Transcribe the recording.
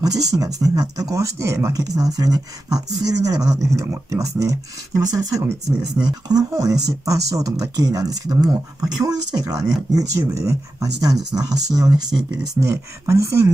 ご自身がですね、納得をして、決断するね、ツールになればなというふうに思ってますね。で、それ最後3つ目ですね。この本をね、出版しようと思った経緯なんですけども、教員時代からね、YouTube でね、時短術の発信をね、していてですね、